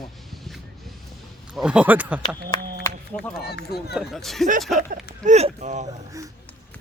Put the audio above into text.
어, 나. 서사가 아주 좋은 판이다 진짜. 아.